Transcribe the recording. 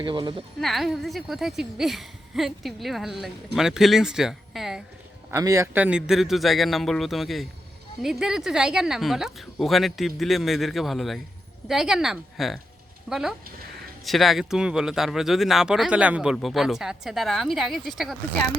বলো তো। না, আমি ভাবতেছি কোথায় টিপবে, টিপলে ভালো লাগবে। মানে ফিলিংসটা। হ্যাঁ। আমি একটা নির্ধারিত জায়গার নাম বলবো তোমাকে। নির্ধারিত জায়গার নাম বলো। ওখানে টিপ দিলে মেয়েদেরকে ভালো লাগে। জায়গার নাম? হ্যাঁ। বলো। সেটা আগে তুমি বলো, তারপরে যদি না পারো তাহলে আমি বলবো। বলো। আচ্ছা আচ্ছা, দাঁড়া, আমি আগে চেষ্টা করতেছি আমি।